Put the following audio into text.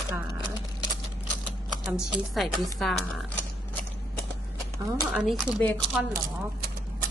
คะ ทำชีสใส่พิซซ่า อ๋อ อันนี้คือเบคอนเหรอ?